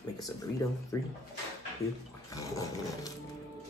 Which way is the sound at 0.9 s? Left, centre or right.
Centre.